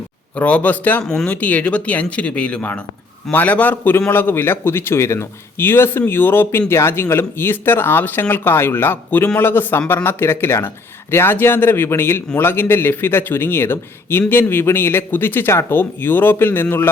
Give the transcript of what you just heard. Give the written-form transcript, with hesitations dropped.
Robusta 375 രൂപയിലുമാണ്. Malabar കുരുമുളക് വില കുതിച്ചുയരുന്നു. യുഎസും European രാജ്യങ്ങളും ഈസ്റ്റർ ആവശ്യങ്ങൾക്കായുള്ള കുരുമുളക് സംഭരണ തിരക്കിലാണ്. രാജ്യാന്തര വിപണിയിൽ മുളകിന്റെ ലഭ്യത ചുരുങ്ങിയതും ഇന്ത്യൻ വിപണിയിലെ കുതിച്ചുചാട്ടവും യൂറോപ്പിൽ നിന്നുള്ള.